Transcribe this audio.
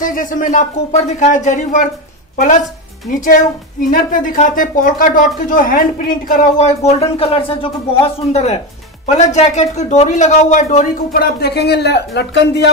जैसे मैंने आपको ऊपर दिखाया जरी वर्क, प्लस नीचे इनर पे दिखाते हैं पोल्का डॉट के जो हैंड प्रिंट करा हुआ है गोल्डन कलर से, जो कि बहुत सुंदर है। प्लस जैकेट की डोरी लगा हुआ है, डोरी के ऊपर आप देखेंगे लटकन दिया।